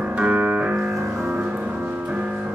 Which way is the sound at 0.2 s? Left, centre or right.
Right.